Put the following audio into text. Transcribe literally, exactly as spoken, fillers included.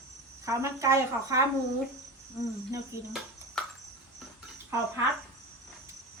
ข้าวมันไก่ ข้าวขาหมู อืม แนวกิน ข้าวผัด